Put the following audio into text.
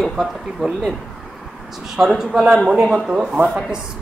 ও কথাটি বললেন। সরযূবালার মনে হতো মাতাকে।